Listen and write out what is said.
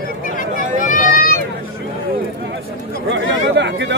روح يا جدع كده.